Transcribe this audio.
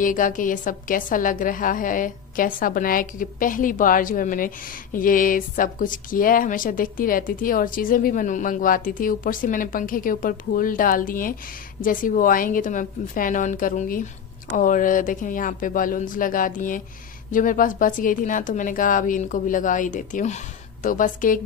कि ये सब कैसा लग रहा है, कैसा बनाया, क्योंकि पहली बार जो है मैंने ये सब कुछ किया है। हमेशा देखती रहती थी और चीज़ें भी मंगवाती थी। ऊपर से मैंने पंखे के ऊपर फूल डाल दिए, जैसे वो आएंगे तो मैं फ़ैन ऑन करूँगी। और देखें यहाँ पे बलून्स लगा दिए जो मेरे पास बच गई थी ना, तो मैंने कहा अभी इनको भी लगा ही देती हूँ। तो बस केक।